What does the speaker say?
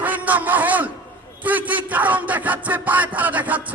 বিভিন্ন মহল কি কি কারণ দেখাচ্ছে, পায় তারা দেখাচ্ছে।